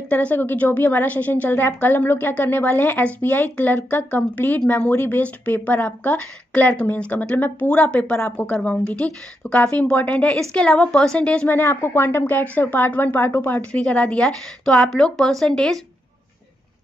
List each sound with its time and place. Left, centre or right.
0.1 s a woman's voice: left